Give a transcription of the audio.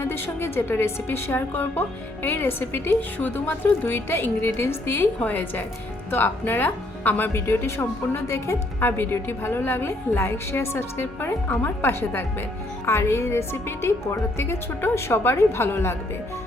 আপনাদের সঙ্গে যেটা রেসিপি শেয়ার করব, এই রেসিপিটি শুধুমাত্র দুইটা ইনগ্রিডিয়েন্টস দিয়েই হয়ে যায়। তো আপনারা আমার ভিডিওটি সম্পূর্ণ দেখেন, আর ভিডিওটি ভালো লাগলে like, share, subscribe করে আমার পাশে থাকবেন। আর এই রেসিপিটি বড় থেকে ছোট সবারই ভালো লাগবে।